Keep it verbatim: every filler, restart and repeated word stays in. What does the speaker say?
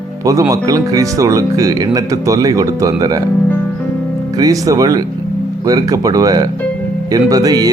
பொதுமக்களும் கிறிஸ்தவர்களுக்கு எண்ணற்ற தொல்லை கொடுத்து வந்தனர். கிறிஸ்தவர்கள் வெறுக்கப்படுவர் என்பதை.